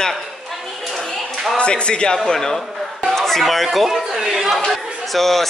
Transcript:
Sexy gyapon, no? Si Marco. So,